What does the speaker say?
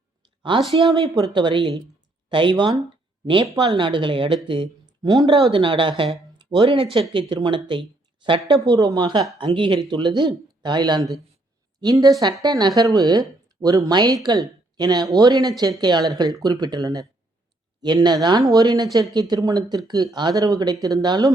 ஆசியாவை பொறுத்தவரையில் தைவான், நேபாள் நாடுகளை அடுத்து மூன்றாவது நாடாக ஓரினச்சேர்க்கை திருமணத்தை சட்டபூர்வமாக அங்கீகரித்துள்ளது தாய்லாந்து. இந்த சட்ட நகர்வு ஒரு மைல்கல் என ஓரினச் சேர்க்கையாளர்கள் குறிப்பிட்டுள்ளனர். என்னதான் ஓரினச் சேர்க்கை திருமணத்திற்கு ஆதரவு கிடைத்திருந்தாலும்.